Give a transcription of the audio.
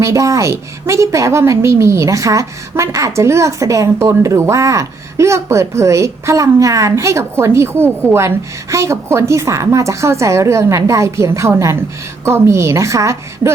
ไม่ได้ ไม่ได้แปลว่ามันไม่มีนะคะ มันอาจจะเลือกแสดงตนหรือว่าเลือกเปิดเผยพลังงานให้กับคนที่คู่ควร ให้กับคนที่สามารถจะเข้าใจเรื่องนั้นได้เพียงเท่านั้น ก็มีนะคะโดย